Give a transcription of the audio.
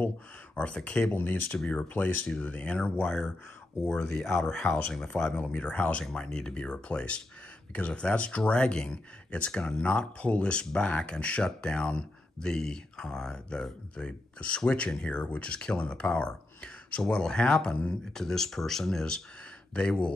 Or if the cable needs to be replaced, either the inner wire or the outer housing, the 5 millimeter housing might need to be replaced. Because if that's dragging, it's going to not pull this back and shut down the switch in here, which is killing the power. So what'll happen to this person is they will